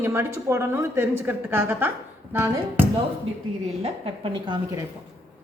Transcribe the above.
நீங்கள் மடித்து போடணும்னு தெரிஞ்சுக்கிறதுக்காக தான் நான் ப்ளவுஸ் மெட்டீரியலில் கட் பண்ணி காமிக்கிறேன் இப்போ.